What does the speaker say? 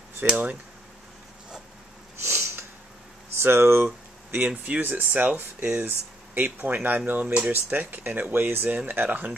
Feeling. So the Infuze itself is 8.9 millimeters thick and it weighs in at